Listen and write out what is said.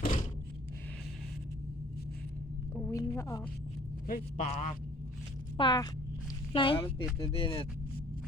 วินก็ออก เฮ้ยปลา ปลาไหน ปลามันติดดิเนี่ย